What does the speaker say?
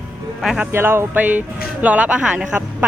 ไปครับ เดี๋ยวเราไป รอรับอาหารนะครับไป